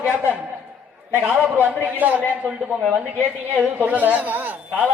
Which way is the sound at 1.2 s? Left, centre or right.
Right.